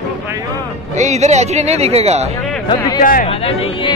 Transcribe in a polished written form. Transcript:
ए, इधर HD नहीं दिखेगा। सब दिखता है।